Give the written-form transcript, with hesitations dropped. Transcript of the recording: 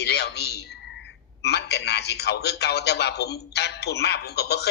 แล้วนี่ มันก็น่าสิเข้าคือเก่า แต่ว่าผม ถ้าพูดมาผมก็บ่เค